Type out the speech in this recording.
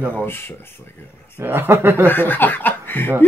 Raus. Scheiße. Ja. Ja.